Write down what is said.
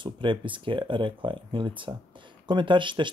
Prepiske, rekla je Milica. Komentarišite.